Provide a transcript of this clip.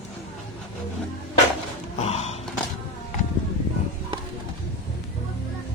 Ah.